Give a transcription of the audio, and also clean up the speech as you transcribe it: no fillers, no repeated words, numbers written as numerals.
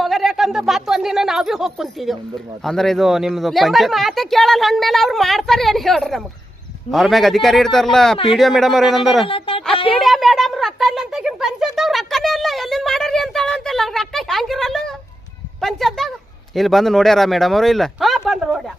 ಹೋಗಾರ ಯಾಕಂದ್ರೆ ಮತ್ ಒಂದಿನ ನಾವ್ ಬಿ ಹೋಗ್ ಕುಂತಿದೇವ್. ಅಂದ್ರೆ ಇದು ನಿಮ್ದು ಪಂಚಾಯತ್ ಮೆಂಬರ್ ಮಾತೆ ಕೇಳಲ್ಲ ಅಂದ್ಮೇಲೆ ಅವ್ರು ಮಾಡ್ತಾರೆ ಏನ್ ಹೇಳ್ರಿ ನಮಗ್? ಅವ್ರ ಮ್ಯಾಗ ಅಧಿಕಾರಿ ಇರ್ತಾರಲ್ಲ, PDO madam ಅವ್ರು ಏನಂದಾರ? ಆ PDO madam ರೊಕ್ಕ ಇಲ್ಲ ಅಂತ ಪಂಚಾಯತ್ ರೊಕ್ಕನೇ ಇಲ್ಲ, ಎಲ್ಲಿಂದ ಮಾಡಾರಿ ಅಂತ ಅಂತಲ್ಲ. ರೊಕ್ಕ ಹೆಂಗಿರಲ್ಲ ಪಂಚಾಯತ್ದಾಗ. ಇಲ್ಲಿ ಬಂದು ನೋಡ್ಯಾರ ಮೇಡಮ್ ಅವರು ಇಲ್ಲ? ಹಾ, ಬಂದ್ ನೋಡ್ಯ.